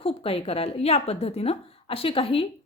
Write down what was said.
खूप काही कराल. या पद्धतीनं असे काही.